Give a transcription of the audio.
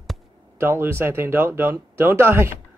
Don't lose anything. Don't die.